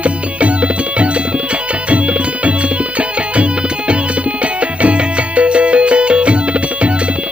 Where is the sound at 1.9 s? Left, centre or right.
Right.